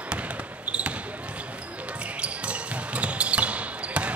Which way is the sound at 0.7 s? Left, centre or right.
Right.